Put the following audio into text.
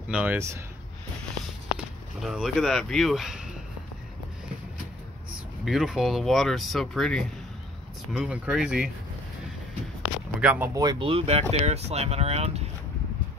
Noise. But look at that view. It's beautiful. The water is so pretty. It's moving crazy. We got my boy Blue back there slamming around.